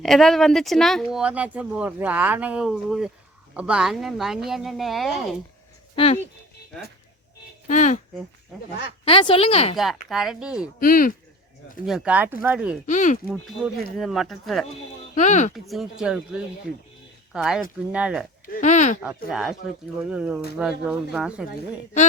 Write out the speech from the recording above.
ஏதாவது வந்துச்சுன்னா? போனாச்சும் போடுறது ஆனை. அப்போ அண்ணன் மணி அண்ணனே. ம் ம் ஆ, சொல்லுங்க. கரடி. இந்த காட்டு மாடு முட்டு போட்டு இருந்த மட்டத்தில் முட்டு தூக்கி அது போயிடுச்சு காய பின்னால். அப்புறம் ஆஸ்பத்திரி போய் ஒரு மாதம் இருந்து.